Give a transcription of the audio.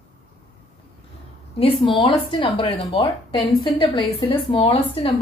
ഇനി smallest number എഴുതുമ്പോൾ ടെൻസിന്റെ പ്ലേസിൽ സ്മോളസ്റ്റ് നമ്പർ.